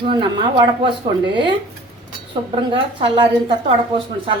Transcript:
అమ్మా వడపోసుకోండి, శుభ్రంగా చల్లారిన తర్వాత వడపోసుకోండి.